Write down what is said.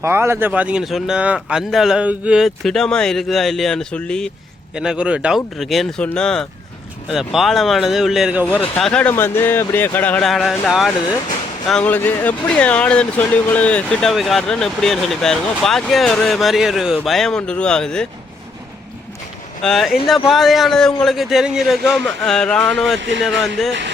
பாலத்தை பார்த்தீங்கன்னு சொன்னால் அந்த அளவுக்கு திடமாக இருக்குதா இல்லையான்னு சொல்லி எனக்கு ஒரு டவுட் இருக்கேன்னு சொன்னால், அந்த பாலமானது உள்ளே இருக்க ஒரு தகடும் வந்து அப்படியே கட கட கடன்னு ஆடுது. நான் உங்களுக்கு எப்படி ஆடுதுன்னு சொல்லி உங்களுக்கு கிட்ட போய் காட்டுறேன்னு எப்படின்னு சொல்லி பாருங்க. பார்க்க ஒரு மாதிரி ஒரு பயம் ஒன்று உருவாகுது. இந்த பாதையானது உங்களுக்கு தெரிஞ்சிருக்கும். இராணுவத்தினர் வந்து